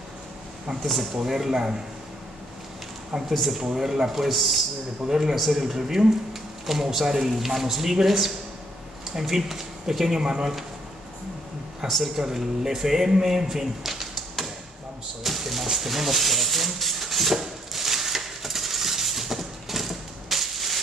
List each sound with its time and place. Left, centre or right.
1.1 s speech: centre
1.5 s a man's voice: right
3.3 s speech: centre
3.7 s speech: centre
5.0 s a man's voice: centre
5.3 s speech: centre
11.8 s speech: centre
15.2 s a sound: centre